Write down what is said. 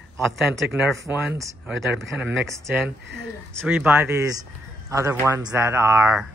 Authentic Nerf ones, or they're kind of mixed in. So we buy these other ones that are